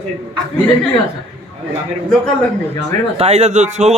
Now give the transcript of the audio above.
নিজের কি ভাষা? Local language. গ্রামের ভাষা। তাই তো।